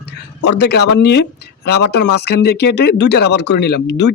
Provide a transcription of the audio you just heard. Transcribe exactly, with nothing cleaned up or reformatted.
অর্ধেক রাবার নিয়ে রাবারটার মাঝখান দিয়ে কেটে দুইটা রাবার করে নিলাম। দুই।